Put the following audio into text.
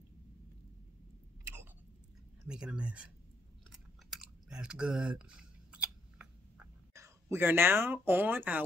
I'm making a mess. That's good. We are now on our